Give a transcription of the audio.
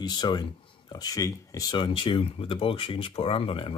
He's so in, or she is so in tune with the bug, she can just put her hand on it and